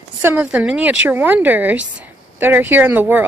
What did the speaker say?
Some of the miniature wonders that are here in the world.